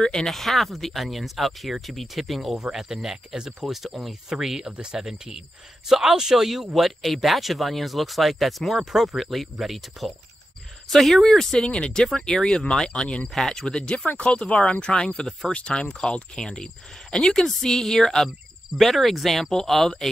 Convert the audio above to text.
And a half of the onions out here to be tipping over at the neck, as opposed to only 3 of the 17. So I'll show you what a batch of onions looks like that's more appropriately ready to pull. So here we are sitting in a different area of my onion patch with a different cultivar I'm trying for the first time called Candy. And you can see here a better example of a